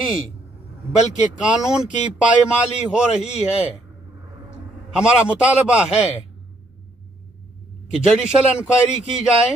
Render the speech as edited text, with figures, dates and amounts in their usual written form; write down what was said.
बल्कि कानून की पायमाली हो रही है। हमारा मुतालबा है कि जुडिशल इंक्वायरी की जाए।